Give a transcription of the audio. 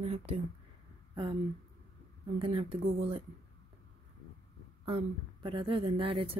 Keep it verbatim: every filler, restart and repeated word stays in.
Gonna have to, um, I'm gonna have to Google it. Um, but other than that, it's